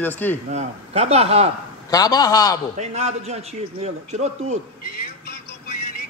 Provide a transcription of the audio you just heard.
Aqui? Não. Cabo a rabo. Cabo a rabo. Tem nada de antigo nele. Tirou tudo. Eu tô acompanhando.